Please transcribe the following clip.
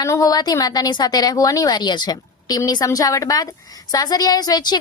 નાનું હોવાથી માતાની સાથે રહેવું અનિવાર્ય છે. ટીમની સમજાવટ બાદ સાસરિયાએ સ્વૈચ્છિક.